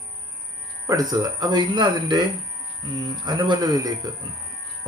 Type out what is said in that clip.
പഠിച്ചത്. അപ്പോൾ ഇന്ന് അതിന്റെ അനുപല്ലവിയിലേക്ക്.